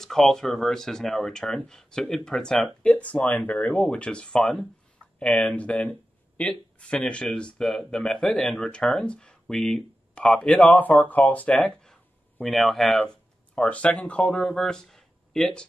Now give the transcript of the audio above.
Call to reverse has now returned. So it prints out its line variable, which is fun, and then it finishes the method and returns. We pop it off our call stack. We now have our second call to reverse. It